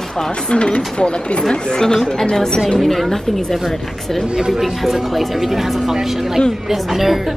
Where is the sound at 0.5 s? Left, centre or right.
Left.